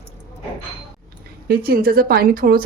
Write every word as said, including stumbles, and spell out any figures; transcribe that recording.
हे चिंचेचं पाणी मी थोडंसं.